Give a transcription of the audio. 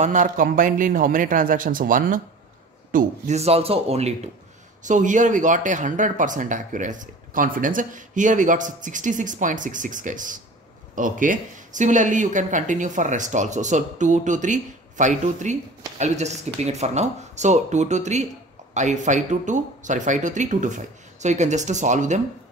1 are combined in how many transactions? 1, 2. This is also only 2. So here we got a 100% accuracy confidence. Here we got 66.66 guys. Okay. Similarly, you can continue for rest also. So 2 to 3, 5 to 3. I'll be just skipping it for now. So 2 to 3, 5 to 2, sorry, 5 to 3, 2 to 5. So you can just solve them.